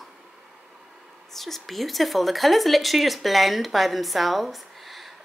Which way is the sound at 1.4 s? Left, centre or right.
Centre.